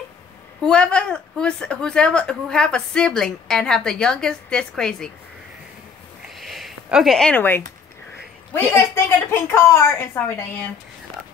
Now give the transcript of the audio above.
Whoever who have a sibling and have the youngest, this crazy. Okay, anyway. What do you guys think of the pink car? And sorry, Diane.